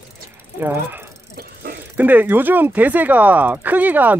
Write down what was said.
야. 근데 요즘 대세가 크기가.